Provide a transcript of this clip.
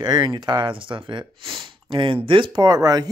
Airing your tires and stuff at. And this part right